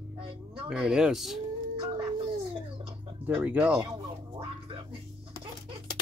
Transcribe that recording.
There it is. There we go.